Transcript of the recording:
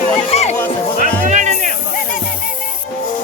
অনেক আছে।